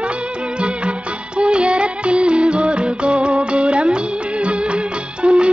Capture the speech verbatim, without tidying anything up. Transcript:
உயரத்தில் ஒரு கோபுரம்.